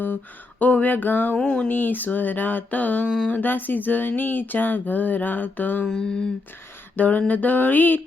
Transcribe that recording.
ओव्या गाऊनी स्वरात दासी जनीच्या घरात. दळण दळी.